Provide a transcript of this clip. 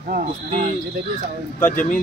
कुश्ती का जमीन।